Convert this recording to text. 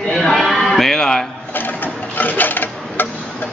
没来。